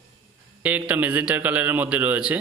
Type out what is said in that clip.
একটা মেজেন্টার কালারের মধ্যে রয়েছে।